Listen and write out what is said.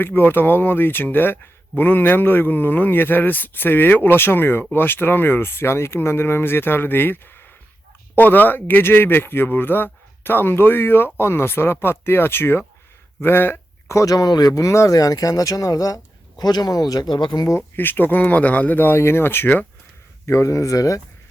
Bir ortam olmadığı için de bunun nem doygunluğunun yeterli seviyeye ulaşamıyor. Ulaştıramıyoruz. Yani iklimlendirmemiz yeterli değil. O da geceyi bekliyor burada. Tam doyuyor. Ondan sonra pat diye açıyor. Ve kocaman oluyor. Bunlar da yani kendi açanlar da kocaman olacaklar. Bakın bu hiç dokunulmadığı halde daha yeni açıyor. Gördüğünüz üzere.